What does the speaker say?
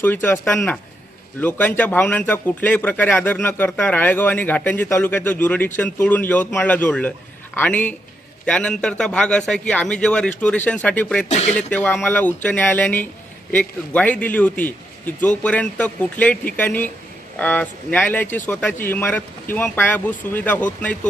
सोयीचं असताना लोकांच्या भावनांचा कुठल्याही प्रकारे आदर न करता राळेगाव आणि घाटंजी तालुक्याचं ज्युरिडिक्शन तोडून यवतमाळला जोडलं. आणि त्यानंतरचा भाग असा आहे की आम्ही जेव्हा रिस्टोरेशनसाठी प्रयत्न केले तेव्हा आम्हाला उच्च न्यायालयाने एक ग्वाही दिली होती की जोपर्यंत कुठल्याही ठिकाणी न्यायालयाची स्वतःची इमारत किंवा पायाभूत सुविधा होत नाही तो.